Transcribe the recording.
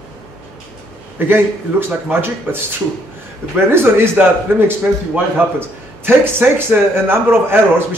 Again, it looks like magic, but it's true. The reason is that, let me explain to you why it happens. Text takes a number of errors which